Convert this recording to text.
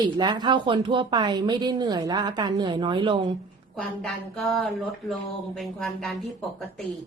และเท่าคนทั่วไปไม่ได้เหนื่อยและอาการเหนื่อยน้อยลง ความดันก็ลดลงเป็นความดันที่ปกติ